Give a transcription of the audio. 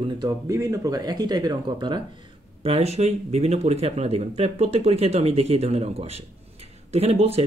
গুণিতক, বিভিন্ন প্রকার একই টাইপের অঙ্ক আপনারা প্রায়শই বিভিন্ন পরীক্ষায় আপনারা দেখবেন, প্রায় প্রত্যেক পরীক্ষায় তো আমি দেখি এই ধরনের অঙ্ক আসে। তো এখানে বলছে